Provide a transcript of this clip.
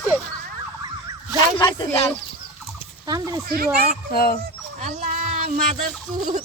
জাল মারছে জাল। টান দিলে ছিড়বা। হ্যাঁ। আল্লাহ মাদার।